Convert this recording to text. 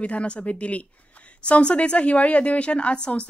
विधानसभेत दिली. संसदेचं हिवाळी अधिवेशन आज.